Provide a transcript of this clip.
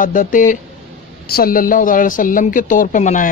सल्लल्लाहु अलैहि वसल्लम के तौर पर मनाया।